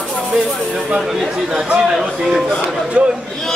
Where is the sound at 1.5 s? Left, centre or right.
Centre.